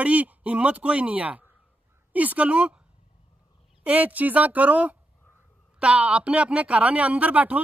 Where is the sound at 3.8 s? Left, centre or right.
Right.